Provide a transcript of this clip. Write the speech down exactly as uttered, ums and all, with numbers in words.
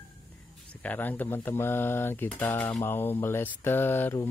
Sekarang teman-teman kita mau melester rumah.